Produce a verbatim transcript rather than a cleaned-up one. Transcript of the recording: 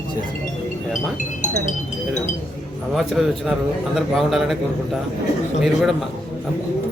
ఏమ్మా, మీరు అమావాస్య రోజు వచ్చినారు, అందరు బాగుండాలనే కోరుకుంటా. మీరు కూడా మా-